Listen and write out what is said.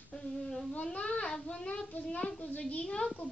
Вона по знаку зодіаку.